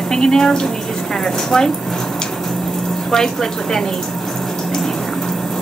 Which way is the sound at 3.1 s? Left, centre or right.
Centre.